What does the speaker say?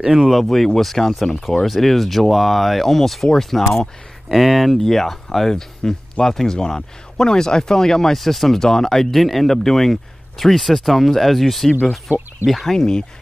In lovely Wisconsin, of course. It is July, almost 4th now, and yeah, I've a lot of things going on. Well, anyways, I finally got my systems done. I didn't end up doing 3 systems, as you see before behind me.